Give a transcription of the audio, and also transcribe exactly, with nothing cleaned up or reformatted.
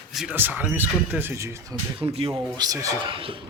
এসিটা সার্ভিস করতে এসেছি, তো দেখুন কী অবস্থা এসিটা।